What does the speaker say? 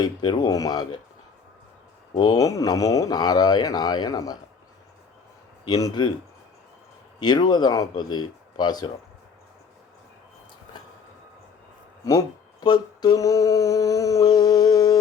பெறுவோமாக. ஓம் நமோ நாராயணாய நமக. இன்று 20வது பாசுரம். 33.